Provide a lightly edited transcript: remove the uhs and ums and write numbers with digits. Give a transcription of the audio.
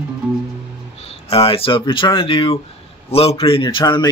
Alright, so if you're trying to do Locri and you're trying to make